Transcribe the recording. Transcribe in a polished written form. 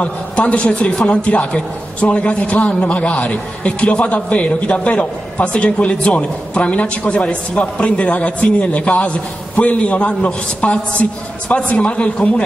Tante associazioni che fanno antiracket sono legate ai clan magari, e chi lo fa davvero, chi davvero passeggia in quelle zone, tra minacce e cose varie, si va a prendere ragazzini nelle case, quelli non hanno spazi, spazi che magari il comune.